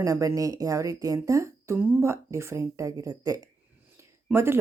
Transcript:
ಬನ್ನಿ ಯಾವ ರೀತಿ ಅಂತ. ತುಂಬ ಡಿಫ್ರೆಂಟಾಗಿರುತ್ತೆ. ಮೊದಲು.